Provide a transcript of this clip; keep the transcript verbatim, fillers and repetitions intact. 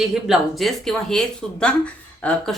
हे ब्लाउजेस किंवा हे सुद्धा.